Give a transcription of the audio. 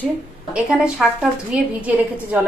এখানে শাকটা ধুয়ে ভিজিয়ে রেখেছি জলে।